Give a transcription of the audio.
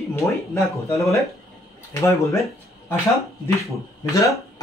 মই নাকো। তাহলে বলেন, এভাবে বলবেন, আসাম দিসপুর, মিজোরাম।